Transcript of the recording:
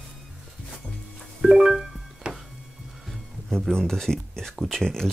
Me pregunta si escuché el